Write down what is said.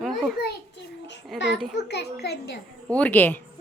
Ready. ಊರಿಗೆ.